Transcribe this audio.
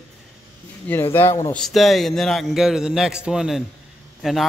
You know, that one will stay, and then I can go to the next one and I